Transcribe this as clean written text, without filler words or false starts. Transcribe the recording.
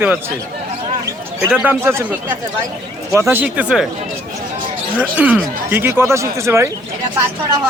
পাচ্ছি। এটার দাম চাচ্ছেন কত? কথা শিখতেছে? কি কি কথা শিখতেছে ভাই? এটা।